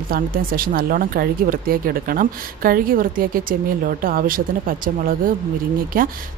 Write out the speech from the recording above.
തണുത്തതിന് ശേഷം നല്ലോണം കഴുകി വൃത്തിയാക്കി എടുക്കണം. കഴുകി വൃത്തിയാക്കിയ ചെമ്മീനിലോട്ട് ആവശ്യത്തിന് പച്ചമുളക്, മുരിങ്ങയ്ക്ക,